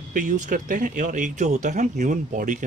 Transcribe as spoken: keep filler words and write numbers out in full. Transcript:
पे यूज़ करते हैं और एक जो होता है हम ह्यूमन बॉडी के।